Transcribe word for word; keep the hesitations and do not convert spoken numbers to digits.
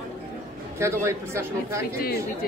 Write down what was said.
Candlelight processional package? We do, we do.